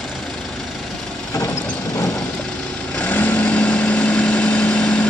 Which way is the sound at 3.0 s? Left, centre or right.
Left.